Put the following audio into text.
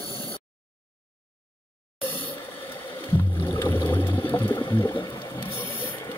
(no speech)